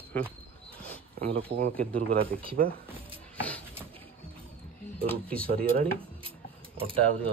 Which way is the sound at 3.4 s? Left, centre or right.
Centre.